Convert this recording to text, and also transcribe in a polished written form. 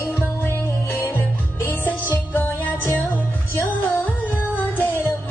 မဝဲလို့ဒီဆက်ရှင်ကိုရချုံရောရောတဲ့လို့။